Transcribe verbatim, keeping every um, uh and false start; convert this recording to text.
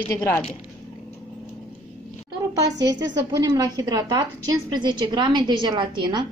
De grade. Următorul pas este să punem la hidratat cincisprezece grame de gelatină.